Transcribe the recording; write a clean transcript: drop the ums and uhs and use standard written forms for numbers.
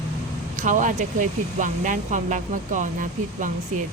เขาอาจจะเคยผิดหวังด้านความรักมาก่อนนะ ผิดหวังเสีย